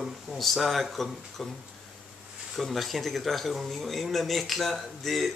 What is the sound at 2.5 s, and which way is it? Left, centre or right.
Speech, centre.